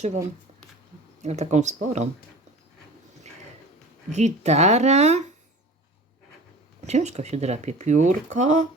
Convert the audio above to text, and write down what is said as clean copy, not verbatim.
Krzywą, ale taką sporą. Gitara. Ciężko się drapie. Piórko.